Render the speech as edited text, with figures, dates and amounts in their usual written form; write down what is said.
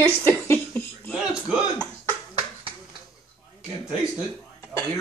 You're still eating. That's good. Can't taste it. I'll eat it.